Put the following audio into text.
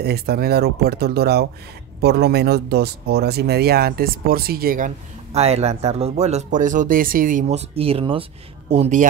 Estar en el aeropuerto El Dorado por lo menos 2 horas y media antes por si llegan a adelantar los vuelos. Por eso decidimos irnos un día.